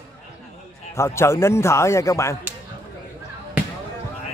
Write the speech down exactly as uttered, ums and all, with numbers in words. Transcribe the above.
Thật sự nín thở nha các bạn.